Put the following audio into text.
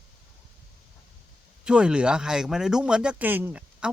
ช่วยเหลือใครก็ไม่ได้ดูเหมือนจะเก่งเอา